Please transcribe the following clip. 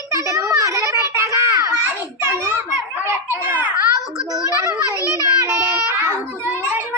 మొదలు పెట్టగా. ఆవుకు దూడను వదిలినాడే.